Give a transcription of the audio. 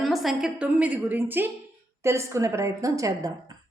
జన్మ సంఖ్య 9 గురించి తెలుసుకునే ప్రయత్నం చేద్దాం.